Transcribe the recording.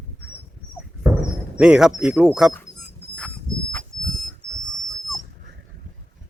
นี่ครับอีกลูกครับ